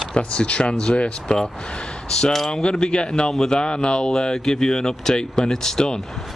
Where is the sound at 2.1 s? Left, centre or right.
Left.